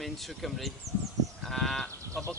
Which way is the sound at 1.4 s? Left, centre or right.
Centre.